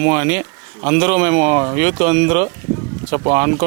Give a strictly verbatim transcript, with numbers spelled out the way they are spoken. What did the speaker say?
అని అందరూ మేము యూత్ అందరూ చెప్ప అనుకు.